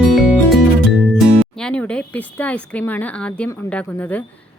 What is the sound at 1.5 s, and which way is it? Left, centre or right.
A woman's voice, centre.